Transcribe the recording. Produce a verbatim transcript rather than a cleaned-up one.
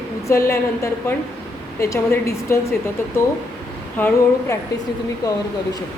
उचलल्यानंतर पण त्याच्यामध्ये डिस्टन्स येतो, तर तो हळूहळू प्रॅक्टिसने तुम्ही कवर करू शकता.